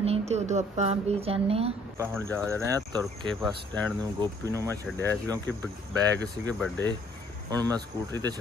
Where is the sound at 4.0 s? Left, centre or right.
Centre.